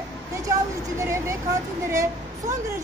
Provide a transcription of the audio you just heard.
Tecavüzcülere ve katillere son derece